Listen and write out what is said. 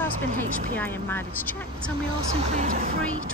Has been HPI and mileage checked, and we also include a free